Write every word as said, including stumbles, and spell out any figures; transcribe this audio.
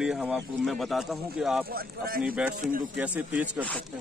हम आपको मैं बताता हूं कि आप अपनी बैट स्विंग को कैसे तेज कर सकते हैं।